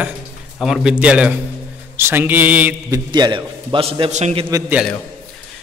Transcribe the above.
ଆମର ବିଦ୍ୟାଳୟ, ସଙ୍ଗୀତ ବିଦ୍ୟାଳୟ, ବାସୁଦେବ ସଙ୍ଗୀତ ବିଦ୍ୟାଳୟ।